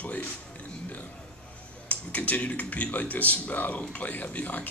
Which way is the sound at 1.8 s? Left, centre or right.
Left.